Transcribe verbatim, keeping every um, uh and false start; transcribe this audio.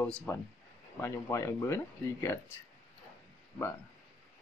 ប្រាំបាទខ្ញុំវាយឲ្យមើលណា Reget បាទ។